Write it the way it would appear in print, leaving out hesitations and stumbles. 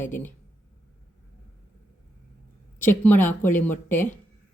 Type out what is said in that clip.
ಇದ್ದೀನಿ. ಚೆಕ್ ಮಾಡಿ ಹಾಕ್ಕೊಳ್ಳಿ ಮೊಟ್ಟೆ.